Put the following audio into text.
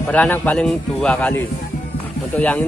Beranak paling 2 kali. Untuk yang